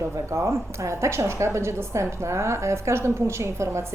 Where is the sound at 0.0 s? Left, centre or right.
Right.